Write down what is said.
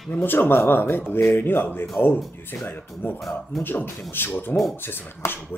でもちろんまあまあね、上には上がおるっていう世界だと思うから、もちろん来ても仕事も切磋琢磨して覚